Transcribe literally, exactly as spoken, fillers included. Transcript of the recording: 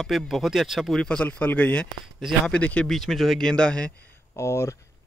पे बहुत ही अच्छा पूरी फसल फल गई है। जैसे यहाँ पे देखिए बीच में जो है गेंदा है और।